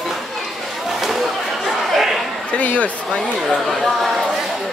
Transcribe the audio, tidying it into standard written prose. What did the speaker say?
Serius, banyak ya, Bang.